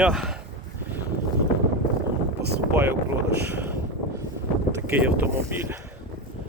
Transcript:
Поступає в продаж такий автомобіль.